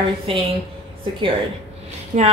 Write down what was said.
Everything secured. Now,